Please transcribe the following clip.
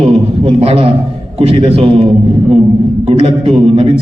ಒಂದು ಬಹಳ ಖುಷಿ ಇದೆ. So good luck to Naveen.